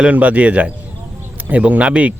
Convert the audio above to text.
Balloon বাজিয়ে যায় এবং নাবিক।